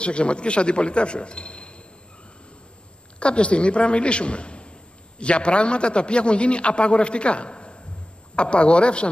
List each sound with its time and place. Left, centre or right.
0.0 s a man's voice: left
3.2 s a man's voice: left